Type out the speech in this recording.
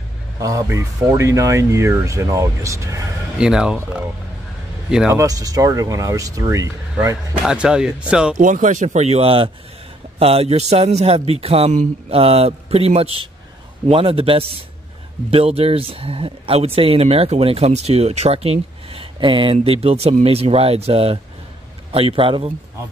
I'll be 49 years in August. You know, so, you know, I must have started when I was 3, right? I tell you. So one question for you. Your sons have become pretty much one of the best builders, I would say, in America when it comes to trucking, and they build some amazing rides. Are you proud of them?